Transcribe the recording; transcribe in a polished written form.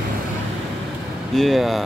Yeah.